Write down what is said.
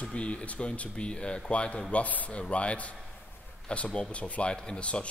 It's going to be quite a rough ride, a suborbital flight in such.